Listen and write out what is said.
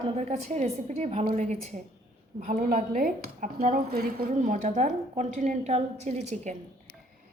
আপনাদের কাছে রেসিপিটি ভালো লেগেছে। ভালো লাগলে আপনারাও তৈরি করুন মজাদার continental chilli chicken.